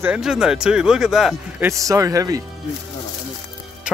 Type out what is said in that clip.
Engine though too, look at that. It's so heavy.